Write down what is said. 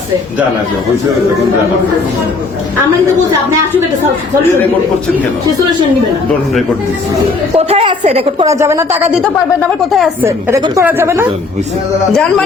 জানা হয়েছে তখন জানা। আমরা কিন্তু বলছি আপনি আসুক, একটা সলিউশন। রেকর্ড করছেন কেন? সে সলিউশন নিবে না। Don't record this. কোথায় আছে? রেকর্ড করা যাবে না? টাকা দিতে পারবেন না, আবার কোথায় আছে? রেকর্ড করা যাবে না? হয়েছে। যান।